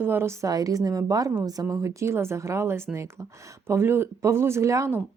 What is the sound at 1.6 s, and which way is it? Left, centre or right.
Speech, right.